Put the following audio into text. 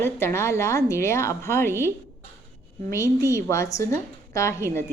तणाला निळ्या आभाळी मेंदी वाचून काही न.